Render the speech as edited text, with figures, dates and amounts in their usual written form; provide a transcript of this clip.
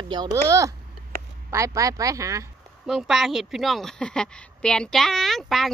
เดี๋ยวเด้อ ไปไปไปหา เบิ่งป่าเห็ดพี่น้อง แปนจ้างปาง